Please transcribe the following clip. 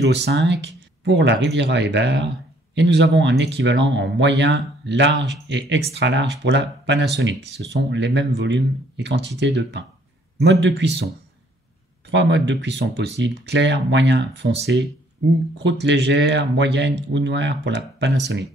Kg pour la Riviera Ebar. Et nous avons un équivalent en moyen, large et extra large pour la Panasonic. Ce sont les mêmes volumes et quantités de pain. Mode de cuisson. Trois modes de cuisson possibles, clair, moyen, foncé ou croûte légère, moyenne ou noire pour la Panasonic.